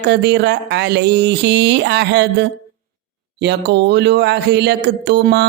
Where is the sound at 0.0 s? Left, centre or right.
Right.